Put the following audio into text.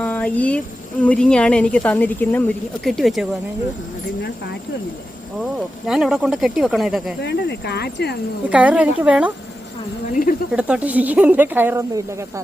ഈ മുരിങ്ങയാണ് എനിക്ക് തന്നിരിക്കുന്ന മുരിങ്ങ. കെട്ടി വെച്ചേക്കുവാന്ന്. കാറ്റ് വന്നില്ല. ഓ, ഞാൻ ഇവിടെ കൊണ്ട് കെട്ടി വെക്കണം ഇതൊക്കെ. വേണ്ടേ, കാറ്റ്. ഈ കയറ് എനിക്ക് വേണോ? എടുത്തോട്ടിരിക്കും. എന്റെ കയറൊന്നുമില്ല കേട്ടോ.